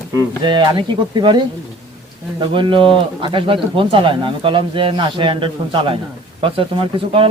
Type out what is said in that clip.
যে আমি কি করতে পারি? তো বললো আকাশ ভাই তো ফোন চালায় না। আমি বললাম যে না, সে অ্যান্ড্রয়েড ফোন চালায় না। বলছে তোমার কিছু করা।